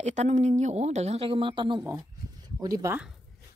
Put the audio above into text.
Itanom ninyo oh, daghan kayo mga tanom oh. O di ba?